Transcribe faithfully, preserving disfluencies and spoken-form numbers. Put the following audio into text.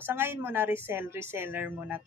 Sa ngayon muna, resell, reseller muna.